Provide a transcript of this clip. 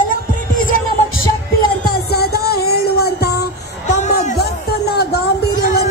Celebrities ನಮಗ್ ಶಕ್ತಿ ಅಂತ ಸದಾ ಹೇಳುವಂತ ತಮ್ಮ ಗತ್ತನ್ನ ಗಾಂಭೀರ್ಯವನ್ನ.